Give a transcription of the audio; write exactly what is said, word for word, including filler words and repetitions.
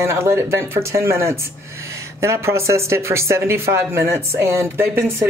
And I let it vent for ten minutes. Then I processed it for seventy-five minutes, and they've been sitting.